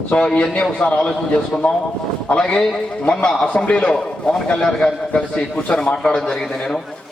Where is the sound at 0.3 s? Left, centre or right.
Left.